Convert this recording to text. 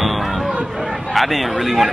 I didn't really want to.